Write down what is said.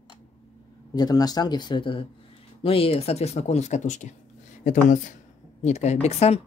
Где там на штанге все это. Ну и, соответственно, конус катушки. Это у нас нитка Бексам.